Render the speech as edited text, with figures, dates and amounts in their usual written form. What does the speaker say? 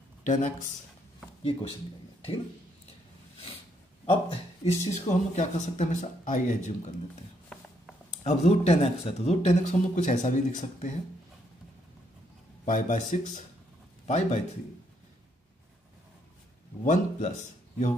Tan x, ये question दिया गया, ठीक है ना। अब इस चीज़ को हम लोग क्या कर सकते हैं, हमेशा आई एज्यूम कर लेते हैं। अब root tan x है तो root tan x हम लोग कुछ ऐसा भी लिख सकते हैं, pi by 6 pi by 3 1 plus ये हो।